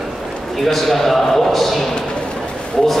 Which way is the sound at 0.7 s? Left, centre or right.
Centre.